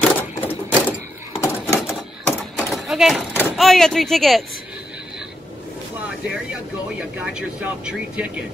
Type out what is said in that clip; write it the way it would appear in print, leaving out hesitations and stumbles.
Okay. Oh, you got 3 tickets. Well, there you go. You got yourself 3 tickets.